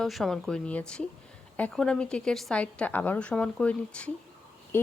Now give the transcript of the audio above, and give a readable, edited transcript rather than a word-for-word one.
সমান করে নিয়েছি। এখন আমি কেকের সাইডটা আবারও সমান করে নিচ্ছি।